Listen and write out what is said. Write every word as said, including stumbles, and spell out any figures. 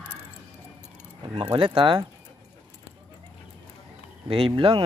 Huwag makulit ha. Behave lang.